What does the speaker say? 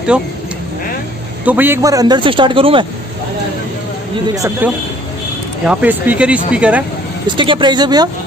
हो। तो भैया एक बार अंदर से स्टार्ट करूँ मैं, ये देख सकते हो यहाँ पे स्पीकर ही स्पीकर है। इसके क्या प्राइस है भैया?